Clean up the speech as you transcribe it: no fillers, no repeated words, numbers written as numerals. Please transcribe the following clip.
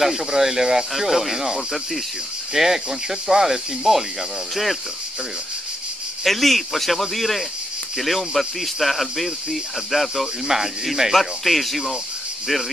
La sopraelevazione, no? Importantissimo. Che è concettuale e simbolica proprio. Certo. Capito? E lì possiamo dire che Leon Battista Alberti ha dato il battesimo del